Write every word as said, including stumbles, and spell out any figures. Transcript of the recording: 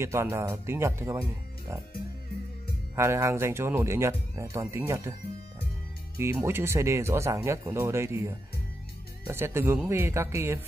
Toàn là tiếng Nhật thôi các bác nhỉ. Đấy. Hàng này hàng dành cho nội địa Nhật, đấy, toàn tiếng Nhật thôi. Đấy. Vì mỗi chữ xê đê rõ ràng nhất, còn đâu ở đây thì nó sẽ tương ứng với các cái.